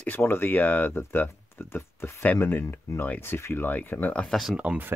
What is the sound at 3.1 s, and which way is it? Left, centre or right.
Speech, left.